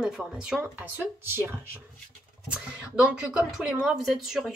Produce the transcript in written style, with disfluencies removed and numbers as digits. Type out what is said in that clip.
D'informations à ce tirage. Donc, comme tous les mois, vous êtes sur